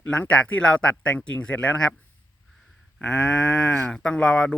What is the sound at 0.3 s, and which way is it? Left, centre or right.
Speech, left.